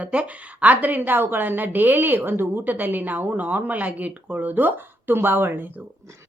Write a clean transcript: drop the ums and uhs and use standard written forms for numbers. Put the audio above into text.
ಆದ್ದರಿಂದ ಅವುಗಳನ್ನು ಡೈಲಿ ಒಂದು ಊಟದಲ್ಲಿ ನಾವು ನಾರ್ಮಲ್ ಆಗಿ ಇಟ್ಕೊಳ್ಳೋದು ತುಂಬ ಒಳ್ಳೆಯದು.